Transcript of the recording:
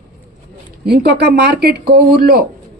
ఇంకొక మార్కెట్ కోవూరులో.